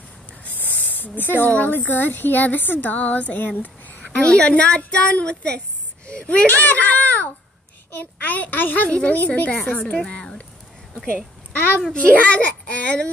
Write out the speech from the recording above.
This is really good. Yeah, this is dolls, and we are not done with this. We're at all. And I have a really big sister. Out loud. Okay. I have. She has an anime.